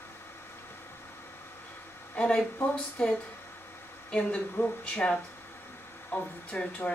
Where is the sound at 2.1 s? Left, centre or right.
Centre.